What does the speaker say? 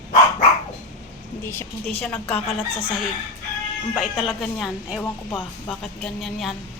Hindi siya nagkakalat sa sahig. Ang bait talaga niyan. Ewan ko ba, bakit ganyan yan.